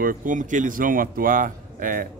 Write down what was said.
Como que eles vão atuar?